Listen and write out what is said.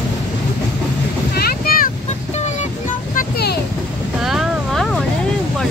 হ্যাঁ মা, অনেক বড়।